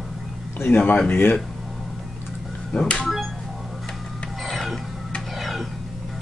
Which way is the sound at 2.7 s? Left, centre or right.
Left.